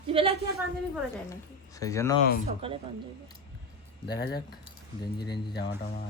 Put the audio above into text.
বেলা কি আর পাঞ্জাবি পরা যায় নাকি? সেই জন্য সকালে পাঞ্জাবি। দেখা যাক, গেঞ্জি রেঞ্জি জামা টামা।